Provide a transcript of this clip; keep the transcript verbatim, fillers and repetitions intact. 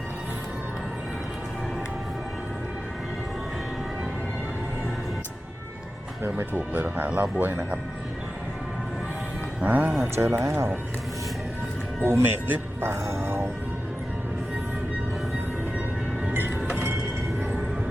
เลือกไม่ถูกเลยเราหาเหล้าบ๊วยนะครับ อ่าเจอแล้ว อูเมะหรือเปล่า